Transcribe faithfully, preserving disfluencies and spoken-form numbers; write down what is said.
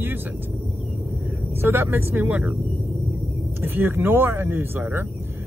Use it. So that makes me wonder, if you ignore a newsletter,